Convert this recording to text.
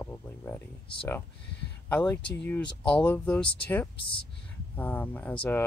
Probably ready. So I like to use all of those tips as a